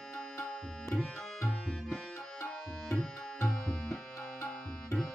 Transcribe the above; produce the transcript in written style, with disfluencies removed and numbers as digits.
(no speech)